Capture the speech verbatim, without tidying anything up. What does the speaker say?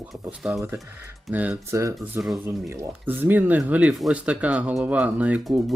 Поставити, це зрозуміло. Змінних голів ось така голова, на яку